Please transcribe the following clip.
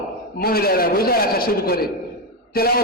মহিলারা রোজা রাখা শুরু করে, তেলাওয়াত।